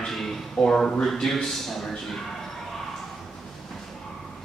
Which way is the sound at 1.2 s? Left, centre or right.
Centre.